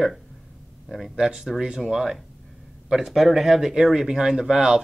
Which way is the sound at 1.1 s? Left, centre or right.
Centre.